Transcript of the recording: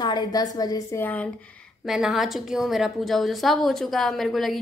10:30 बजे से एंड मैं नहा चुकी हूँ, मेरा पूजा वूजा सब हो चुका है। मेरे को लगी।